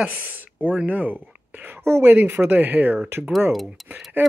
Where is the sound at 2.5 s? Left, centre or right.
Right.